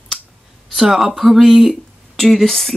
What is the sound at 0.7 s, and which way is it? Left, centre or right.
A woman's voice, centre.